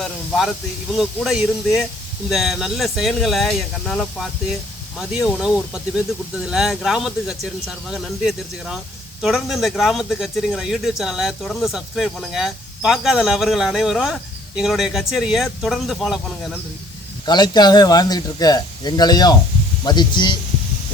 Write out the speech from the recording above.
பாரத் இவங்க கூட இருந்து இந்த நல்ல செயல்களை என் கண்ணால் பார்த்து மதிய உணவு ஒரு 10 பேர்த்துக்கு கொடுத்ததில் கிராமத்து கச்சேரியின் சார்பாக நன்றியை தெரிவிச்சுக்கிறோம். தொடர்ந்து இந்த கிராமத்து கச்சேரிங்கிற யூடியூப் சேனலை தொடர்ந்து சப்ஸ்கிரைப் பண்ணுங்கள். பார்க்காத நபர்கள் அனைவரும் எங்களுடைய கச்சேரியை தொடர்ந்து ஃபாலோ பண்ணுங்கள். நன்றி. கலைக்காக வாழ்ந்துக்கிட்டு இருக்க எங்களையும் மதித்து.